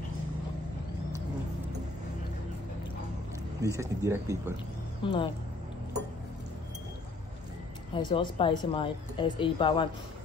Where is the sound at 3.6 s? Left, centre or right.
Centre.